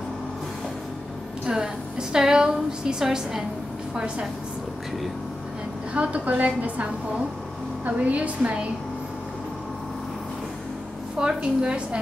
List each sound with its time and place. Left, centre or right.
1.4 s a woman's voice: centre
5.9 s a woman's voice: right
11.1 s a woman's voice: centre